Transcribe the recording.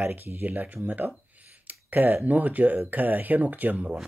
ታሪክ ይዤላችሁ መጣው ከሄኖክ ጀምሮ ነው።